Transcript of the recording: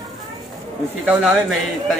Yung sitaw namin may